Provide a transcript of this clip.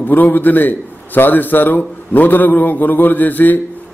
పురోభివృద్ధిని సాధిస్తారు. నూతన గృహం కొనుగోలు చేసి